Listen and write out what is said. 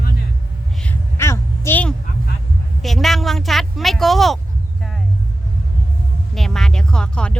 อ้าวจริง เสียงดังวังชัด ไม่โกหก ใช่ เนี่ยมาเดี๋ยวขอดู